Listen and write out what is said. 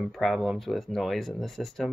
Problems with noise in the system.